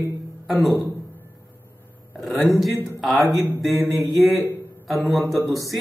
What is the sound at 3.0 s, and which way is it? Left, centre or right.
A man's voice, centre.